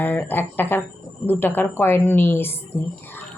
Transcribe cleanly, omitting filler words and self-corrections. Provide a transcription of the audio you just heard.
1 টাকার 2 টাকার কয়েন নিয়ে এসেছি।